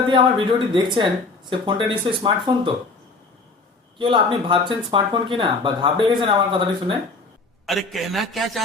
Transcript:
দিয়ে আমার ভিডিওটি দেখছেন সে ফোনটা নিশ্চয়ই স্মার্টফোন তো? কি হলো, আপনি ভাবছেন স্মার্টফোন কিনা বা ঘাবড়ে গেছেন আমার কথাটি শুনে? अरे कहना क्या।